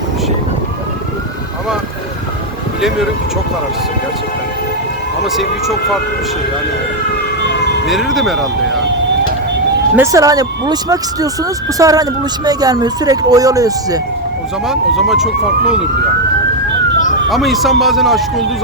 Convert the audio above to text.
Bir şey. Ama bilemiyorum ki, çok kararsızım gerçekten. Ama sevgi çok farklı bir şey yani. Verirdim herhalde ya. Mesela hani buluşmak istiyorsunuz, bu sefer hani buluşmaya gelmiyor, sürekli oyalıyor sizi. O zaman çok farklı olurdu yani. Ama insan bazen aşık olduğu